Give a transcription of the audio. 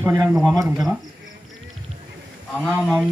Dongama dongjama? Anga.